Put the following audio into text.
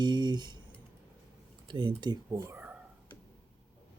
24.